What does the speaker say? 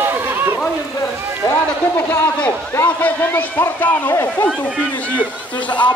Bruinenberg. Ja, daar komt nog de aanval. De aanval van de Spartanen. Oh, fotofinish hier tussen.